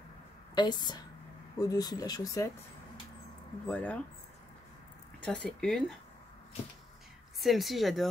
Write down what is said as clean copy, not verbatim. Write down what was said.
S au-dessus de la chaussette. Voilà. Ça c'est une. Celle-ci j'adore.